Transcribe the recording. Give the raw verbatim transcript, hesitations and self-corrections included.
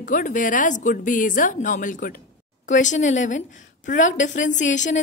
Good, whereas good B is a normal good. Question eleven. Product differentiation.